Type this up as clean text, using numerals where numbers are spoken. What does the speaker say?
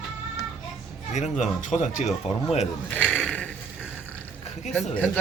이런 거는 초장 찍어 바로 먹어야 됩니다. 크게 썰어야.